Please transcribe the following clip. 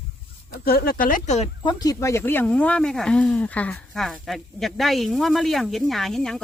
เกิดแล้วก็เลยเกิดความคิดว่าอยากเลี้ยงงัวไหมค่ะ อ่าค่ะ ค่ะก็อยากได้งัวมาเลี้ยงเห็นหญ้าเห็นหยัง